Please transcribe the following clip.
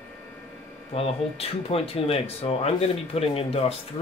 Well, a whole 2.2 megs. So I'm going to be putting in DOS